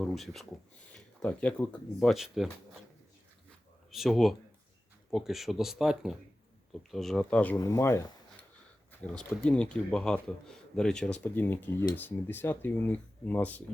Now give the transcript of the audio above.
Білорусівську. Так, як ви бачите, всього поки що достатньо, тобто ажіотажу немає. І розподільників багато. До речі, розподільники є 70-й у них у нас.